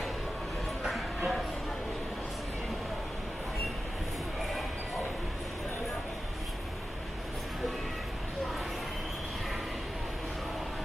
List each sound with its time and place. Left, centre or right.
0.8 s music: centre